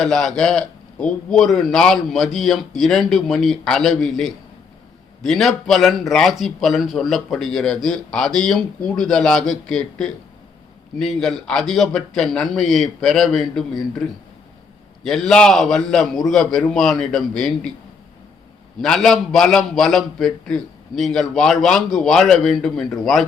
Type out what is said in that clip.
ஒவ்வொரு நாள் மதியம் 2 மணி அளவிலே தினப்பலன் ராசி பலன் சொல்லப்படுகிறது. அதையும் கூடுதலாக கேட்டு நீங்கள் அதிகபட்ச நன்மையை பெற வேண்டும் என்று எல்லா வல்ல முருக பெருமானிடம் வேண்டி நலம் பலம் வளம் பெற்று நீங்கள் வாழ்வாங்கு வாழ வேண்டும் என்று வாழ்.